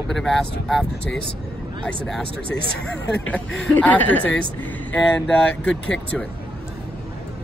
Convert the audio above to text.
Bit of aftertaste. I said aftertaste. Aftertaste, and good kick to it.